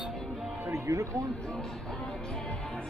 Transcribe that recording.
Is that a unicorn?